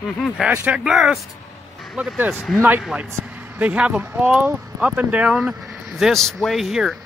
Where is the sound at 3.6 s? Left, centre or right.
Centre.